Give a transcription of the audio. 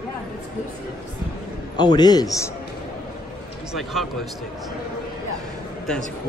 Yeah, it's glue sticks. Oh, it is. It's like hot glue sticks. Yeah. That's cool.